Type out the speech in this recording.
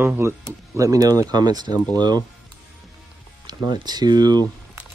Let me know in the comments down below. I'm not too